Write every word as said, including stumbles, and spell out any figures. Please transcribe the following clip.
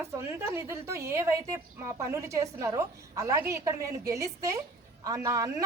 సొంత నిధులతో ఏవైతే మా పనులు చేస్తున్నారో, అలాగే ఇక్కడ నేను గెలిస్తే ఆ నా అన్న.